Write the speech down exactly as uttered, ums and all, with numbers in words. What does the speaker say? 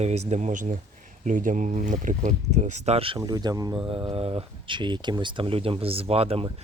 Де можна людям, наприклад, старшим людям е, чи якимось там людям з вадами.